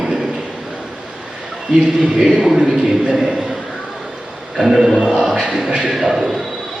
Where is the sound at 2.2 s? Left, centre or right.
Centre.